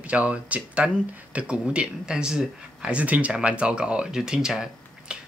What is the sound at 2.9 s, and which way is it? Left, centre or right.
Speech, right.